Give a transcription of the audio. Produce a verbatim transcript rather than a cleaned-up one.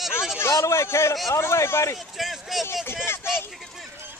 Go all the way, Caleb. All the way, buddy. Chance, go, go, Chance, go. Kick it in.